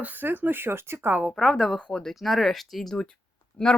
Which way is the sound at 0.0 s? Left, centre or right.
Right.